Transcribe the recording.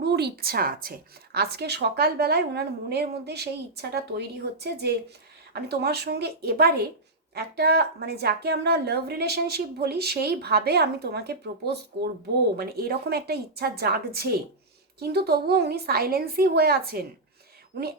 ইচ্ছা আছে। আজকে সকালবেলায় ওনার মনের মধ্যে সেই ইচ্ছাটা তৈরি হচ্ছে যে আমি তোমার সঙ্গে এবারে একটা, মানে যাকে আমরা লাভ রিলেশনশিপ বলি, সেইভাবে আমি তোমাকে প্রপোজ করব, মানে এরকম একটা ইচ্ছা জাগছে। কিন্তু তবুও উনি সাইলেন্সই হয়ে আছেন। উনি।